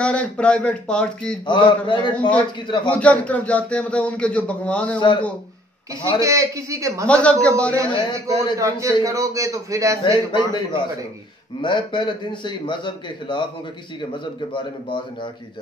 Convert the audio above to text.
रहे हैं private parts की पूजा करना, प्राइवेट पार्ट्स की तरफ पूजा की तरफ जाते हैं, मतलब उनके जो भगवान है उनको किसी के मजहब के बारे में टॉर्चर करोगे तो फिर ऐसे मेरी बात करेगी। मैं पहले दिन से ही मजहब के खिलाफ हूँ कि किसी के मजहब के बारे में बात ना की जाए।